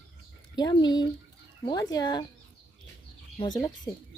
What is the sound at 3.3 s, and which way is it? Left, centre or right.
Speech, centre.